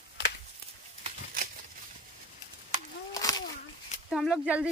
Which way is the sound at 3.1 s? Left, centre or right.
Centre.